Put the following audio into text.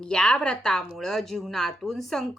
या व्रतामुळं जीवनातून संकट.